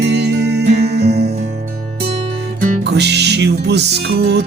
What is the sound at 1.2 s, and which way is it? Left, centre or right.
Music, right.